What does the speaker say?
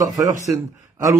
فيحسن.